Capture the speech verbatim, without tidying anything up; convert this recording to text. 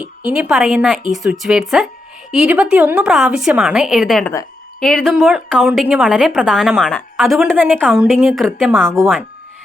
ഇനി പറയുന്ന ഈ സ്വിച്ച് വേർഡ്സ് ഇരുപത്തിയൊന്ന് പ്രാവശ്യമാണ് എഴുതേണ്ടത്. എഴുതുമ്പോൾ കൗണ്ടിങ് വളരെ പ്രധാനമാണ്. അതുകൊണ്ട് തന്നെ കൗണ്ടിങ് കൃത്യമാകുവാൻ.